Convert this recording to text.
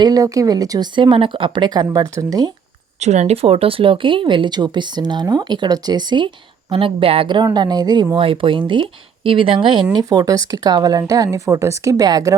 గ్యాలరీలోకి వెళ్ళి చూస్తే మనకు అప్పుడే కనబడుతుంది. చూడండి, ఫొటోస్లోకి వెళ్ళి చూపిస్తున్నాను. ఇక్కడ వచ్చేసి మనకు బ్యాక్గ్రౌండ్ అనేది రిమూవ్ అయిపోయింది. ఈ విధంగా ఎన్ని ఫొటోస్కి కావాలంటే అన్ని ఫొటోస్కి బ్యాక్గ్రౌండ్.